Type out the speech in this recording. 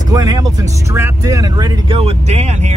Glenn Hamilton strapped in and ready to go with Dan here.